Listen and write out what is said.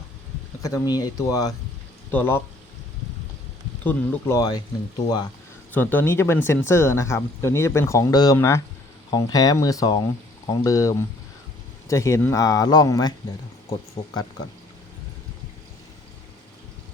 แล้วก็จะมีไอตัวล็อก ทุ่นลูกลอย 1 ตัว ส่วนตัวนี้จะเป็นเซ็นเซอร์นะครับ ตัวนี้จะเป็นของเดิมนะ ของแท้มือสองของเดิม จะเห็นร่องไหมเดี๋ยวกดโฟกัสก่อน